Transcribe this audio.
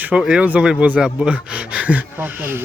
এও জমি বোঝে আব্বু। সরকারি।